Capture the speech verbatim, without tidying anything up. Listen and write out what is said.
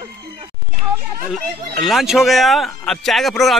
Lunch हो गया, अब चाय का प्रोग्राम।